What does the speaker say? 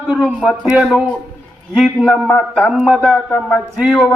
ಮಧ್ಯನೂ ಈ ನಮ್ಮ ತಮ್ಮ ಜೀವ.